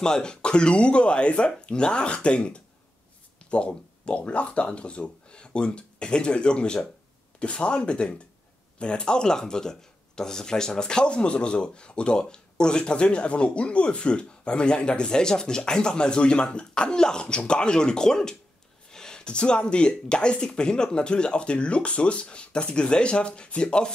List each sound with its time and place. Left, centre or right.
0.0 s speech: centre